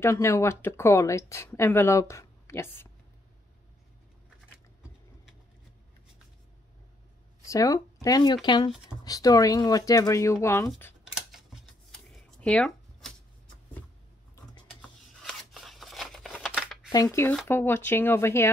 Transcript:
Don't know what to call it. Envelope, yes. So then you can storing whatever you want here. Thank you for watching over here.